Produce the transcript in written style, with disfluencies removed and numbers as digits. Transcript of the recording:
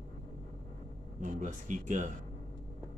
16 GB.